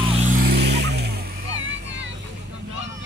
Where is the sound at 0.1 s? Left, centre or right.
Right.